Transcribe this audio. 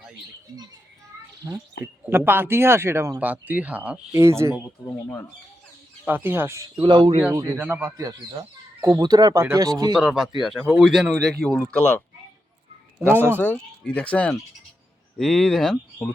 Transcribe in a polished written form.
ভাই, এটা কি? হ্যাঁ? না, পাতি হাঁস এটা মনে হয়। পাতি হাঁস। এই যে। সম্ভবত তো মনে হয় না। পাতি হাঁস এগুলা উড়ে উড়ে। পাতি হাঁস এটা না পাতি হাঁস এটা? কবুতর আর পাতি হাঁস কি? এটা কবুতর আর পাতি হাঁস। এখন ওই দেন, ওইটা কি হলুদ কালার গাছ উমা, উমা। আছে? এই দেখছেন, এই দেখেন হলুদ।